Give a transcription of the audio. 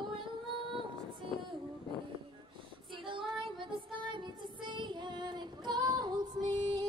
Love to be. See the line where the sky meets the sea, and it calls me.